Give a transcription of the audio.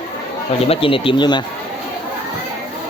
ว่าจะมากินไอติมอยู่ไหม